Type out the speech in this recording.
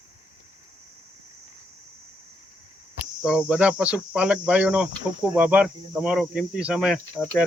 તો બધા પશુપાલક ભાઈઓનો ખૂબ ખૂબ આભાર, તમારો કિંમતી સમય અત્યારે.